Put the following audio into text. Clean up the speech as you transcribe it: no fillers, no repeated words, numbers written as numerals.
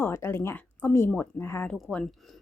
ดอะไรเงี้ยก็มีหมดนะคะทุกคน